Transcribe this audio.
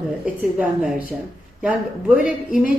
Eti ben vereceğim. Yani böyle bir imece.